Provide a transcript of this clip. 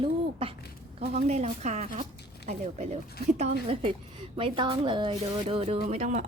ลูกไปเข้าห้องได้แล้วครับไปเร็วไปเร็ว ไม่ต้องเลย ไม่ต้องเลยดูดูดูไม่ต้องมา